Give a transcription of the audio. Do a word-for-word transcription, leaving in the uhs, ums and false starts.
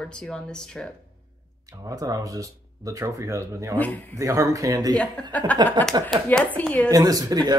To on this trip. Oh, I thought I was just the trophy husband, the arm, the arm candy. Yeah. Yes, he is. In this video.